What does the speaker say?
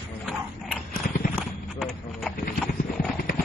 Sağ ol.